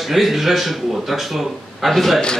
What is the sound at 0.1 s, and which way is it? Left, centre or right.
Speech, centre.